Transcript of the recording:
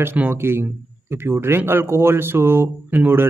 Smoking. If you drink alcohol, so in moderation.